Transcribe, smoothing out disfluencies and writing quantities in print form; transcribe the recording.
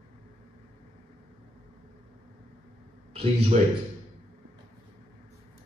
Please wait.